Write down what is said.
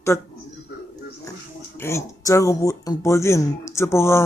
Так. Бо він це погано.